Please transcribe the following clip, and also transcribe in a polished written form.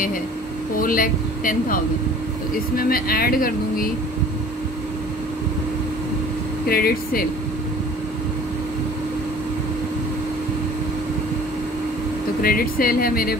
है 4,10,000, तो इसमें मैं ऐड कर दूंगी क्रेडिट सेल। तो क्रेडिट सेल है मेरे।